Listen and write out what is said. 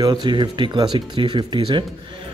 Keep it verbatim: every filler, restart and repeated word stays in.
Three fifty classic three fifty से।